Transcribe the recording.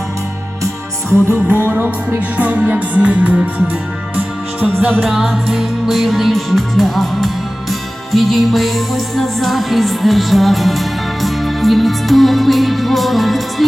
Сходу ворог прийшов, як звір лютий, щоб забрати мирне життя. Підіймемось на захист держави, він відступить ворог.